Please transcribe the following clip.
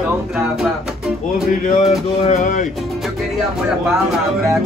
Não trava. Polvilhão é R$2. Eu queria amor e a palavra.